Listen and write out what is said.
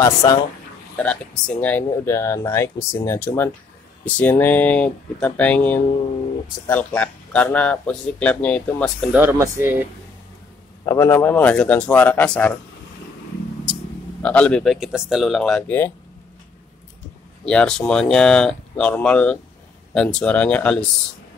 Pasang, kita rakit mesinnya, ini udah naik mesinnya, cuman di sini kita pengen setel klep karena posisi klepnya itu masih kendor, masih menghasilkan suara kasar. Maka lebih baik kita setel ulang lagi biar semuanya normal dan suaranya halus.